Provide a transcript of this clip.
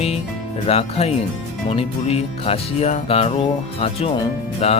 Rakhine, Manipuri, Khasia, Garo, Hajong, the